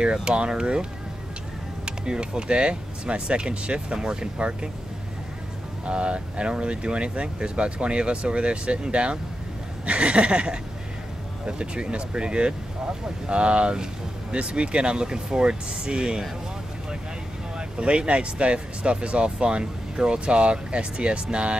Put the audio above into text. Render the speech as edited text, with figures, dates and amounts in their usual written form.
Here at Bonnaroo. Beautiful day. It's my second shift. I'm working parking. I don't really do anything. There's about 20 of us over there sitting down. But they're treating us pretty good. This weekend I'm looking forward to seeing the late night stuff is all fun. Girl Talk, STS9.